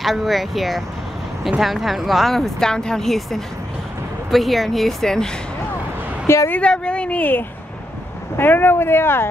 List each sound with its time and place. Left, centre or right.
0.0 s speech: centre
6.2 s a woman's voice: left
6.6 s speech: left
8.4 s speech: left